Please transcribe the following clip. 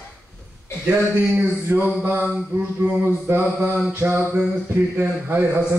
Geldiğiniz yoldan, durduğunuz dardan, çağırdığınız pirden, hay Hasan.